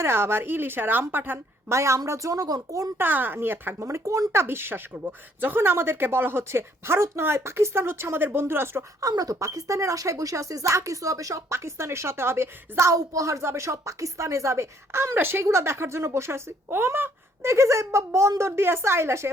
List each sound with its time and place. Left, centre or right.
0.0 s speech: right
1.7 s speech: right
3.0 s speech: right
3.8 s speech: right
9.0 s speech: right